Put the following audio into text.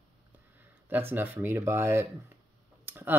That's enough for me to buy it.